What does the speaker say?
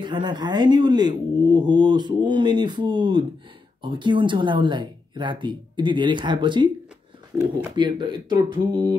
खाना खायो नि उसले, ओहो, so many food. अब के हुन्छ होला उसलाई राति यति धेरै खाएपछि? ओहो, पेट त यत्रो ठुलो।